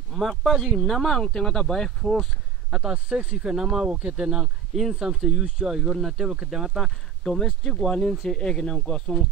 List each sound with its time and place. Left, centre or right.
0.1 s speech: centre
2.7 s speech: centre
3.4 s speech: centre
3.9 s speech: right; by 6.8 s centre
6.8 s speech: centre